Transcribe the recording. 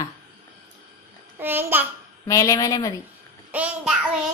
വേണ്ട. മേലെ മേലെ മതി. വേണ്ട.